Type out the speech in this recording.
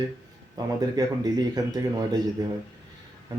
তো আমাদেরকে এখন ডেলি এখান থেকে নয়ডায় যেতে হয়।